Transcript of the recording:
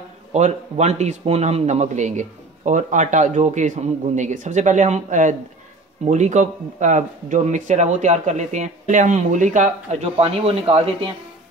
और 1 टीस्पून हम नमक लेंगे और आटा जो कि हम गूंदेंगे। सबसे पहले हम मूली का जो मिक्सचर है वो तैयार कर लेते हैं। पहले हम मूली का जो पानी वो निकाल देते हैं।